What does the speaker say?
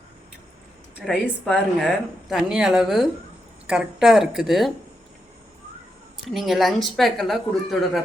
Rice பாருங்கள், தண்ணி அளவு கரெக்டாக இருக்குது. நீங்கள் லஞ்ச் பேக்கெல்லாம் கொடுத்துடுற.